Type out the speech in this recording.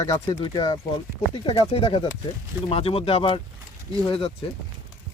গাছে দুইটা ফল, প্রত্যেকটা গাছেই দেখা যাচ্ছে, কিন্তু মাঝে মধ্যে আবার ই হয়ে যাচ্ছে।